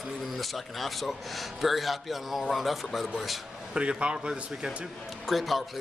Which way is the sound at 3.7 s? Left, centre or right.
Centre.